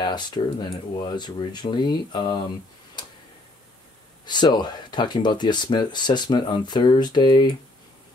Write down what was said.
Faster than it was originally. So, talking about the assessment on Thursday.